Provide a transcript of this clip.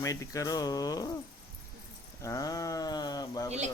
Comment કરો. હા, બાબલો.